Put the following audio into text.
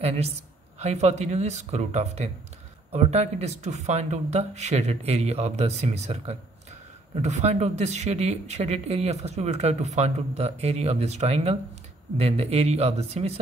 and its hypotenuse is square root of 10. Our target is to find out the shaded area of the semicircle. Now to find out this shaded area, first we will try to find out the area of this triangle, then the area of the semicircle.